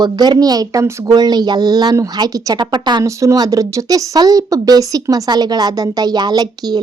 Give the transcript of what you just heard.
ಒಗ್ಗರ್ಣಿ ಐಟಮ್ಸ್ಗಳ್ನ ಎಲ್ಲಾನು ಹಾಕಿ ಚಟಪಟ ಅನ್ಸುನು. ಅದ್ರ ಜೊತೆ ಸ್ವಲ್ಪ ಬೇಸಿಕ್ ಮಸಾಲೆಗಳಾದಂಥ ಯಾಲಕ್ಕಿ.